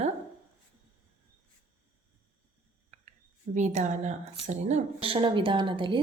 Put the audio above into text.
ವಿಧಾನ, ಸರಿನಾ? ಘರ್ಷಣ ವಿಧಾನದಲ್ಲಿ.